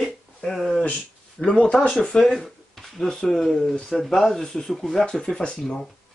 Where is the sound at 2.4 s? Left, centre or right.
Centre.